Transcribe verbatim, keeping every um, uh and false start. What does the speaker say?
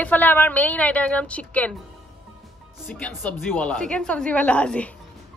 এইফালে আমাৰ main item একদম চিকেন। চিকেন চব্জিৱালা। চিকেন চব্জিৱালা আজি।